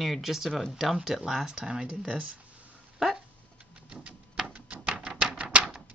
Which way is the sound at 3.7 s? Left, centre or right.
Right.